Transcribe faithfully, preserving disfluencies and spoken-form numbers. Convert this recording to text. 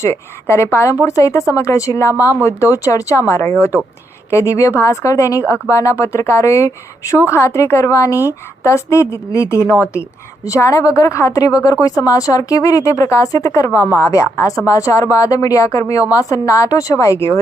છે. ત્યારે પાલનપુર સહિત સમગ્ર જિલ્લામાં મુદ્દો ચર્ચામાં રહ્યો હતો કે દિવ્ય ભાસ્કર દૈનિક અખબારના પત્રકારોએ શું ખાતરી કરવાની તસદી લીધી નહોતી? જાણ્યા વગર, ખાતરી વગર કોઈ સમાચાર કેવી રીતે પ્રકાશિત કરવામાં આવ્યા? આ સમાચાર બાદ મીડિયાકર્મીઓમાં સન્નાટો છવાઈ ગયો.